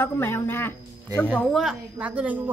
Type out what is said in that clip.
Con mèo nè, số phụ á, bà cứ đi.